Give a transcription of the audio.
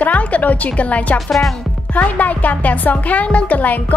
ក្រោយក៏ដូចជាកន្លែងចាប់ហ្វ្រាំងហើយដៃកាន់ទាំងសងខាងនិងកន្លែងអង្គ